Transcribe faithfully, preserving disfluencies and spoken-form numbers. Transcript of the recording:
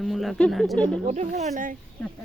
মূলা কেনার জন্য। ওটা নাই।